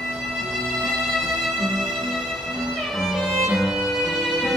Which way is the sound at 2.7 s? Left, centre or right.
Centre.